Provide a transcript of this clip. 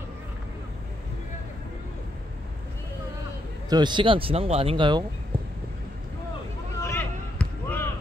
저 시간 지난 거 아닌가요?